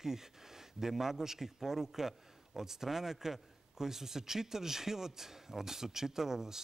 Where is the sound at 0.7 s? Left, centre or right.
Centre.